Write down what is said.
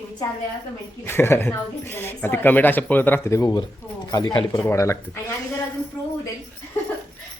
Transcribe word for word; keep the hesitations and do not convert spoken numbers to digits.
मी चार वेळा कमेंट केली, नाव घेतलं नाही. आणि ते कमेंट अशा पळत राहते ते गोबर हो, खाली खाली परत वाढायला लागते. आणि आम्ही जर अजून प्रो होऊ देईल.